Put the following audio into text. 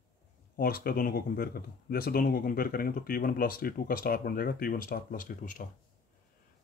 और इसका दोनों को कंपेयर कर दो। जैसे दोनों को कंपेयर करेंगे तो T1 plus T2 का स्टार बन जाएगा T1 star plus T2 star।